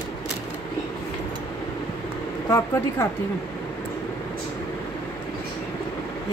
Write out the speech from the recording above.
तो आपको दिखाती हूँ।